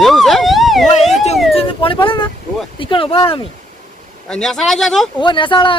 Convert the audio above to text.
એવું છે? ઓય, એ જે ઊંચું પાણી પડે ને. ઓવે. તીકણ ઉભા અમે. નેસાડા ગયા છો? ઓ, નેસાળા.